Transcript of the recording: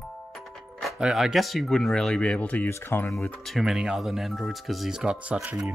I guess you wouldn't really be able to use Conan with too many other Nendoroids because he's got such a